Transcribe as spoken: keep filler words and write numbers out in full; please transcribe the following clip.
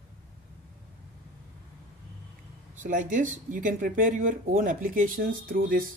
So like this, you can prepare your own applications through this.